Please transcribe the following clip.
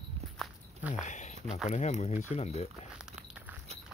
まあこの辺は無編集なんで。